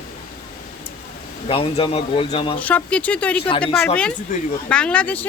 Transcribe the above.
Gown জামা, গোল জামা, সব কিছুই তৈরি করতে পারবেন। সবকিছু তৈরি করতে। বাংলাদেশে।